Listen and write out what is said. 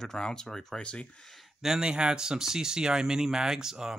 Rounds, very pricey. Then they had some CCI Minimags.